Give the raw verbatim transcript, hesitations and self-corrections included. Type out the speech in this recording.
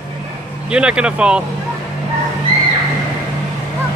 You're not gonna fall.